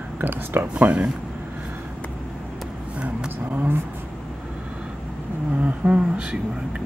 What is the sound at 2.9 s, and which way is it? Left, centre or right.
Vehicle, right.